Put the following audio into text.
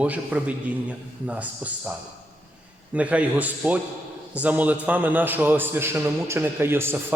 Боже провидіння нас поставить. Нехай Господь за молитвами нашого священномученика Йосафата.